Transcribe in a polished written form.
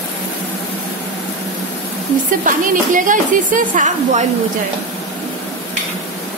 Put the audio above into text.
जिससे पानी निकलेगा इसी से साग बॉईल हो जाएगा।